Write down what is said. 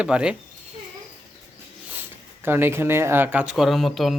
পারে, কারণ এখানে কাজ করার মতন।